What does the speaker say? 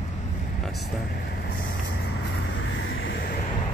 هستن.